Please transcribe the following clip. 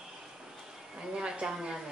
អញចង់ញ៉ាំ។